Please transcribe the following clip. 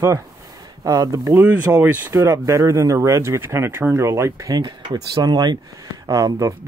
The blues always stood up better than the reds, which kind of turned to a light pink with sunlight. The